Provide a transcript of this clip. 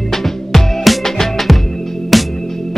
(no speech)